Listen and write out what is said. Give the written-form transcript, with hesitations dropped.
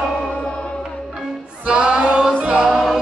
สาวสาว